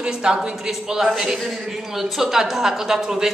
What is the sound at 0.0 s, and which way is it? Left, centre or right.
A woman's voice, centre.